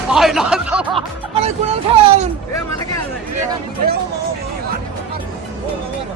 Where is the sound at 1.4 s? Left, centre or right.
Centre.